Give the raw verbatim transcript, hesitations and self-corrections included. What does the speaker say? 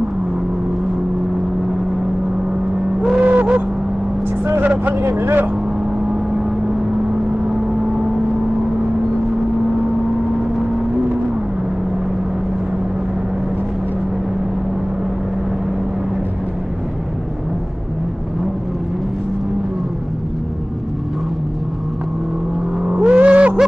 우후! 직선에서는 팔육에 밀려요. 우후!